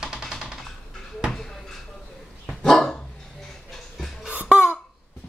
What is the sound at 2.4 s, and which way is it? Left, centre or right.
Dog, centre.